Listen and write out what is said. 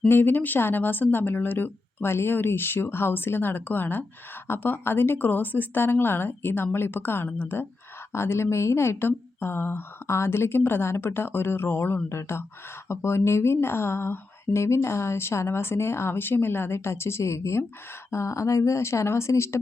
നെവിനും ഷാനവാസും തമ്മിലുള്ളൊരു വലിയ ഒരു ഇഷ്യൂ ഹൗസിൽ നടക്കുവാണ്. അപ്പോൾ അതിന്റെ ക്രോസ് വിസ്താരങ്ങളാണ് ഈ നമ്മളിപ്പോൾ കാണുന്നത്. അതിൽ മെയിനായിട്ടും ആദിലയ്ക്കും പ്രധാനപ്പെട്ട ഒരു റോളുണ്ട് കേട്ടോ. അപ്പോൾ നെവിൻ ഷാനവാസിനെ ആവശ്യമില്ലാതെ ടച്ച് ചെയ്യുകയും, അതായത് ഷാനവാസിന്.